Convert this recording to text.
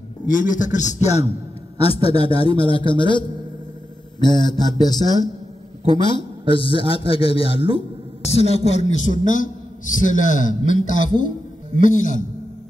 የቤተ ክርስቲያኑ አስተዳዳሪ መላከ ምሕረት ታደሰ ኩማ እዚህ አጠገብ ያሉ ስለ ኮርኒሱና ስለ ምንጣፉ ምን ይላሉ?